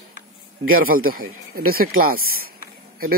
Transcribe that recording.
Gear ফেলতে হয়। এটা হচ্ছে ক্লাচ, এটা।